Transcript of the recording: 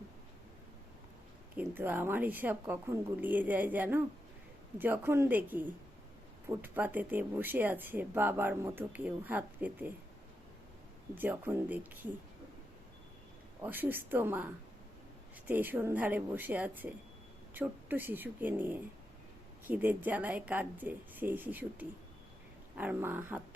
কিন্তু আমার হিসাব কখন গুলিয়ে যায় জানো? যখন দেখি ফুটপাতেতে বসে আছে বাবার মতো কেউ হাত পেতে, যখন দেখি অসুস্থ মা স্টেশন ধারে বসে আছে ছোট্ট শিশুকে নিয়ে, খিদের জ্বালায় কাঁদছে সেই শিশুটি, আর মা হাত।